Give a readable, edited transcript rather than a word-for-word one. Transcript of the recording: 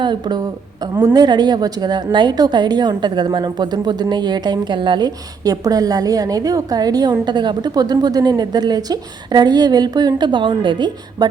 ఇప్పుడు ముందే రెడీ అవ్వచ్చు కదా. నైట్ ఒక ఐడియా ఉంటుంది కదా, మనం పొద్దున్న పొద్దున్నే ఏ టైంకి వెళ్ళాలి, ఎప్పుడు వెళ్ళాలి అనేది ఒక ఐడియా ఉంటుంది కాబట్టి పొద్దున్న పొద్దున్నే నిద్ర లేచి రెడీ అయ్యి వెళ్ళిపోయి ఉంటే బాగుండేది. బట్.